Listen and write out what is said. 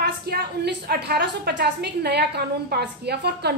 पास किया 1850 में एक नया कानून पास किया फॉर।